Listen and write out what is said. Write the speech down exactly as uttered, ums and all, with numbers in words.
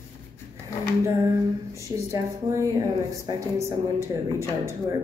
And um, she's definitely um, expecting someone to reach out to her.